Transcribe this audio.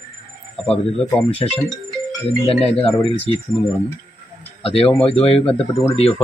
അപ്പോൾ അവരുടെ കോമ്പൻസേഷൻ അതിന് തന്നെ അതിന്റെ നടപടികൾ സ്വീകരിക്കുമെന്ന് പറഞ്ഞു. അദ്ദേഹം ഇതുമായി ബന്ധപ്പെട്ടുകൊണ്ട് DFO.